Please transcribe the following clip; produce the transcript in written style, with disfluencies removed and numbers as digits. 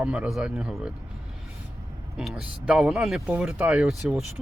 Камера заднього виду. Ось. Да, вона не повертає оці от.